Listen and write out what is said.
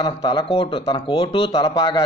తన కోటు తలపాగా.